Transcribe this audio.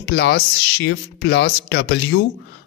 Plus Shift plus W.